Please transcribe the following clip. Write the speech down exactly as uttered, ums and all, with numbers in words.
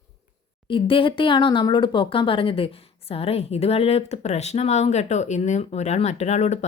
ഇദ്ദേഹത്തെയാണോ നമ്മളോട് പോക്കാൻ പറഞ്ഞത്? സാറേ, ഇത് വളരെ പ്രശ്നമാവും കേട്ടോ എന്ന് ഒരാൾ മറ്റൊരാളോട്.